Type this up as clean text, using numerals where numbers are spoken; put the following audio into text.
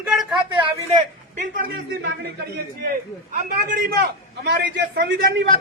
ખાતે આવીને બિલ પ્રદેશની માંગણી કરીએ છીએ. આ માંગણીમાં અમારી જે સંવિધાનની વાત.